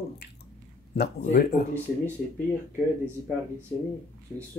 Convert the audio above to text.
Non. L'hypoglycémie, c'est pire que des hyperglycémies. Tu le sais.